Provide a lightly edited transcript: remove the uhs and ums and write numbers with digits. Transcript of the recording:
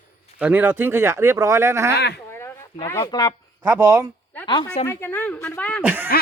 ตอนนี้เราทิ้งขยะเรียบร้อยแล้วนะฮะ เราก็กลับ ครับผม แล้วต่อไปใครจะนั่งมันว่าง